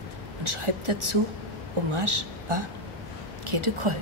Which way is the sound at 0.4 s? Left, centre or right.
Right.